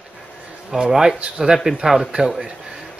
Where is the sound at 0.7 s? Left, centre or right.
Centre.